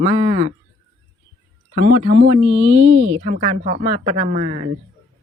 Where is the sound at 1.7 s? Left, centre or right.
Right.